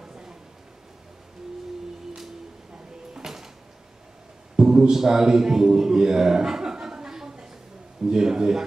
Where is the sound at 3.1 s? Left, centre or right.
Centre.